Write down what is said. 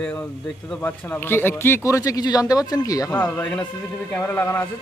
দেখতে তো পাচ্ছেন আপনারা। কি করেছে কিছু জানতে পারছেন কি এখন? না দাদা, এখানে সিসিটিভি ক্যামেরা লাগানো আছে।